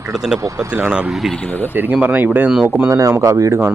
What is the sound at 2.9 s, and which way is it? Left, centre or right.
Speech, right.